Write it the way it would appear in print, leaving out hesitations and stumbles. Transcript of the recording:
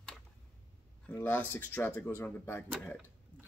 An elastic strap that goes around the back of your head.